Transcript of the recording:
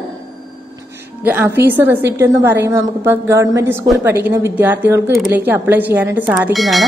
Fees receipt എന്ന് പറയുമ്പോൾ നമുക്കിപ്പോൾ ഗവൺമെന്റ് സ്കൂളിൽ പഠിക്കുന്ന വിദ്യാർത്ഥികൾക്ക് ഇതിലേക്ക് അപ്ലൈ ചെയ്യാനായിട്ട് സാധിക്കുന്നതാണ്.